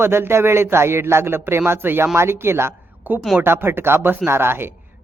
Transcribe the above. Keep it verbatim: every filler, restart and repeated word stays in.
बदलत्या वेळेचा येड लागलं प्रेमाचं या मालिकेला खूप मोठा फटका बसणार आहे.